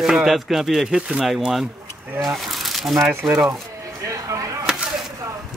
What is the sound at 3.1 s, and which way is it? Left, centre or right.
Speech, right.